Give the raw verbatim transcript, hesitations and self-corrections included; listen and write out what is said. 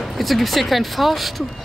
Wieso gibt's hier keinen Fahrstuhl?